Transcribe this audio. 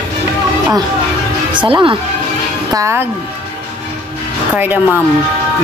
Isa lang, ah. Kag cardamom.